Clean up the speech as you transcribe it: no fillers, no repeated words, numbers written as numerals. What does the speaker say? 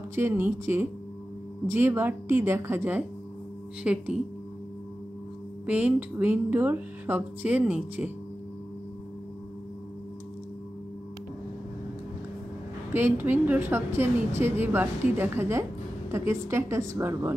সবচেয়ে নিচে যে বারটি দেখা যায় সেটি পেইন্ট উইন্ডোর সবচেয়ে নিচে। পেইন্ট উইন্ডোর সবচেয়ে নিচে যে বারটি দেখা যায় তাকে স্ট্যাটাস বার বলে।